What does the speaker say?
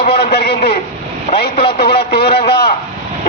జరిగింది. రైతులంతా కూడా తీవ్రంగా.